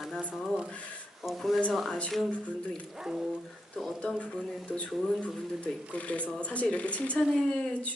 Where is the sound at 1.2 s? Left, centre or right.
Centre.